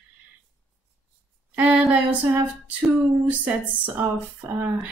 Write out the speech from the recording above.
And I also have two sets of